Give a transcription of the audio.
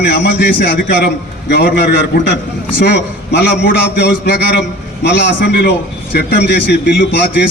అమలు చేసే అధికారం గవర్నర్ గారికి ఉంటుంది. సో మళ్ళా mood of the house ప్రకారం మళ్ళా అసెంబ్లీలో చట్టం చేసి బిల్లు పాస్ చేసి.